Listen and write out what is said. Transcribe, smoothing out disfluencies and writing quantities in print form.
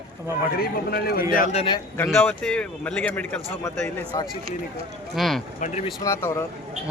ಹಗರಿಬೊಮ್ಮನಹಳ್ಳಿ ಒಂದೇ ಅಲ್ಲದೆ ಗಂಗಾವತಿ ಮಲ್ಲಿಗೆ ಮೆಡಿಕಲ್ಸು ಮತ್ತು ಇಲ್ಲಿ ಸಾಕ್ಷಿ ಕ್ಲಿನಿಕ್, ಬಂಡ್ರಿ ವಿಶ್ವನಾಥ್ ಅವರು.